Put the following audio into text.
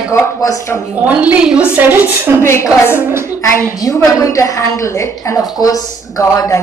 Got was from you. Only you said it's because, and you were going to handle it, and of course God, I